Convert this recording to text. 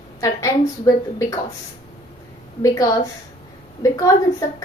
That ends with because. Because it's a